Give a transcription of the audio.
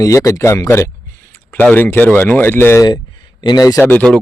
એક જ કામ કરે, ફ્લાવરિંગ ખેરવાનું. એટલે એના હિસાબે થોડુંક.